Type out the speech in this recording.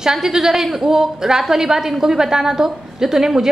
शांति, तू जरा वो रात वाली बात इनको भी बताना तो, जो तूने मुझे।